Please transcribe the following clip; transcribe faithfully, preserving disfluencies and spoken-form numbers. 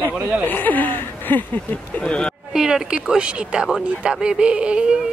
Mirad qué cosita bonita, bebé.